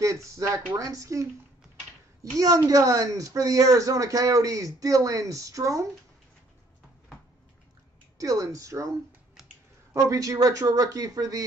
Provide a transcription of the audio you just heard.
Zach Werenski. Young Guns for the Arizona Coyotes, Dylan Strome. Dylan Strome. OPC Retro Rookie for the